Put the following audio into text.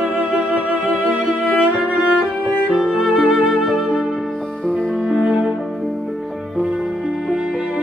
(no speech)